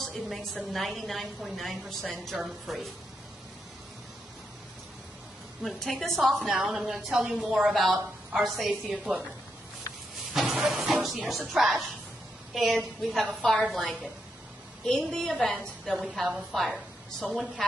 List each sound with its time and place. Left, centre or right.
0.0 s a woman's voice: centre
5.6 s a woman's voice: centre
7.7 s a woman's voice: centre
10.3 s a woman's voice: centre